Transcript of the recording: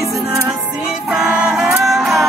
I see fire.